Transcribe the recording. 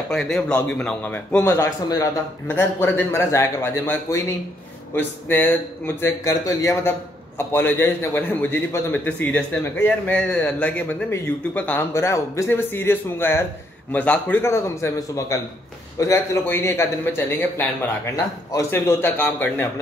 कहते हैं व्लॉग भी बनाऊंगा मैं। वो मजाक समझ रहा था, मतलब पूरा दिन मेरा ज़ाया करवा दिया, मगर कोई नहीं, उसने मुझसे कर तो लिया, मतलब अपोलोजाइज ने बोला मुझे नहीं पता तुम इतने सीरियस थे। मैं कहा यार मैं अल्लाह के बंदे, मैं यूट्यूब पर काम कर रहा हूँ, ऑब्वियसली मैं सीरियस हूँ यार, मजाक थोड़ी करता तुमसे मैं सुबह कल। उसके बाद चलो कोई नहीं, एक आध दिन में चलेंगे, प्लान बना करना, और उससे भी दो चार काम करने अपने।